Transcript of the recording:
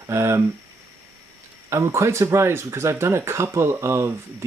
I'm quite surprised because I've done a couple of